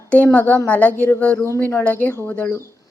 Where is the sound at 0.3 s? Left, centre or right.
Left.